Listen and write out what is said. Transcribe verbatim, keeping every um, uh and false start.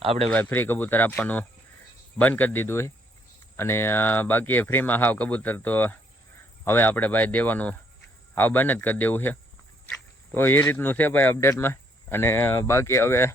આપણે ભાઈ ફ્રી કબૂતર આપવાનું બંધ કરી દીધું છે. અને બાકી ફ્રીમાં હાવ કબૂતર તો હવે આપણે ભાઈ દેવાનું હાવ બંધ જ કરી દેવું છે. તો એ રીતનું છે ભાઈ અપડેટમાં. અને બાકી હવે.